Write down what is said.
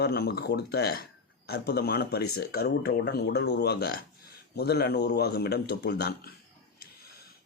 நமக்கு கொடுத்த அற்புதமான பரிசு. கருவுற்றவுடன் உடல் உருவாக முதல் அணு உருவாகும் இடம் தொப்புள்தான்.